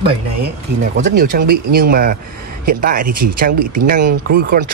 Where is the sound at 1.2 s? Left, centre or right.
Right.